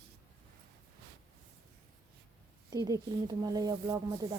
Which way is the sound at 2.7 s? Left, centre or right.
Centre.